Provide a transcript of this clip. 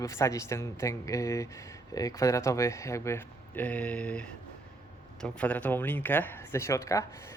Wsadzić ten kwadratowy jakby tą kwadratową linkę ze środka.